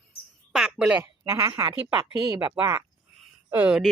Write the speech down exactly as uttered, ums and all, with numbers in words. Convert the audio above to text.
ปักไปเลยนะคะ หาที่ปักที่แบบว่า เออดิน